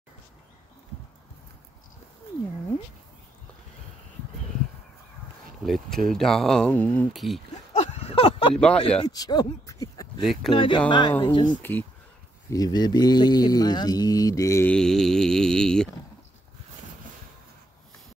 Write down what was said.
No. Little donkey. Did it bite you? Jump. Little No, donkey, have a busy day.